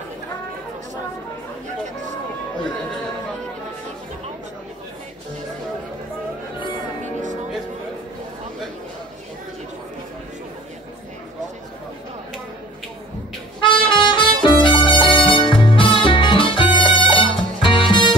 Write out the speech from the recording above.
(no speech)